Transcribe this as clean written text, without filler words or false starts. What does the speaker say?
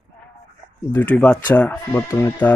দুটি বাচ্চা বর্তমানে তার।